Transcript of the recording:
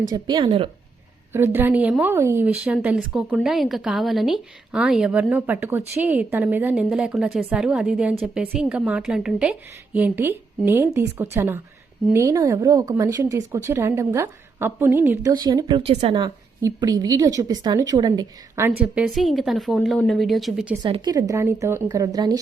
అని చెప్పి అనరు. రుద్రాణి ఏమో ఈ విషయం తెలుసుకోకుండా ఇంకా కావాలని ఎవరినో పట్టుకొచ్చి తన మీద నింద లేకుండా చేశారు అది ఇది అని చెప్పేసి ఇంకా మాట్లాడుతుంటే, ఏంటి నేను తీసుకొచ్చానా, నేను ఎవరో ఒక మనిషిని తీసుకొచ్చి ర్యాండమ్గా అప్పుని నిర్దోషి అని ప్రూవ్ చేశానా, ఇప్పుడు ఈ వీడియో చూపిస్తాను చూడండి అని చెప్పేసి ఇంకా తన ఫోన్లో ఉన్న వీడియో చూపించేసరికి రుద్రాణితో ఇంకా రుద్రాణి.